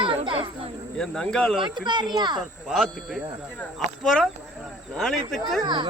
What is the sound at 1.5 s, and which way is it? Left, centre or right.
Speech, centre.